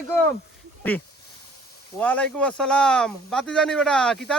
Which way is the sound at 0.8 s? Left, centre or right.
Centre.